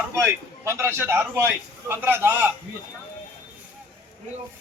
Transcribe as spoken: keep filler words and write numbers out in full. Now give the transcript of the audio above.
रुपये, पंधराशे दहा रुपये, पंधरा दहा.